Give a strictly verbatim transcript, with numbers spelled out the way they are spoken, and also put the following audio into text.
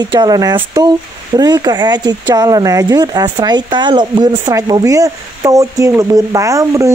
ចលនាស្ទុះ ឬក៏អាចជាចលនាយឺត អាស្រ័យតើល្បឿនស្រេចរបស់វាតូចជាងល្បឿនដើមឬ។